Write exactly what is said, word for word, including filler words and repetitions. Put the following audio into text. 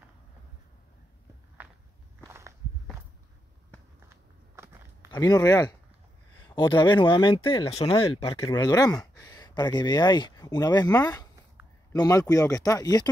Camino Real. Otra vez nuevamente en la zona del Parque Rural Dorama, para que veáis una vez más lo mal cuidado que está. Y esto